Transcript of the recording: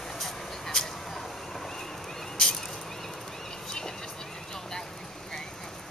I probably have it. If she had just looked at Joel, that would be great.